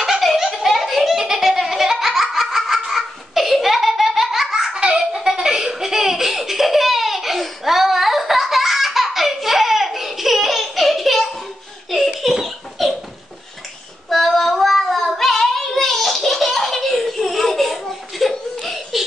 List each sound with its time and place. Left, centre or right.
0.0 s belly laugh: centre
5.2 s laughter: centre
11.9 s belly laugh: centre
14.0 s child singing: centre
15.1 s a sound: centre
18.3 s laughter: centre